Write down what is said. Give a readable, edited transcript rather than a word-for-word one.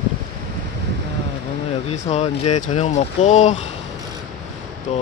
오늘 여기서 이제 저녁 먹고 또.